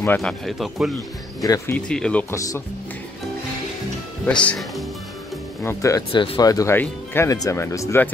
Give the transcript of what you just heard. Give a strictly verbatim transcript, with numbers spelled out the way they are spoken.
على الحيطة، كل جرافيتي له قصة. بس منطقة فادو هاي كانت زمان، بس دلوقتي.